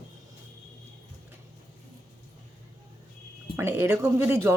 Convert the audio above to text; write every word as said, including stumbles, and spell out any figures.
মানে এরকম যদি।